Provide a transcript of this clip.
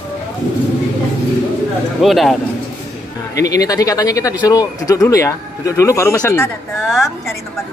Oh, udah. Nah, ini tadi katanya kita disuruh duduk dulu ya. Duduk dulu baru mesen. Kita datang cari tempat.